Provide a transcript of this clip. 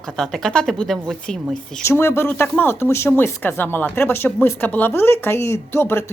Катати. Катати будемо в оцій мисці. Чому я беру так мало? Тому що миска замала. Треба, щоб миска була велика і добре.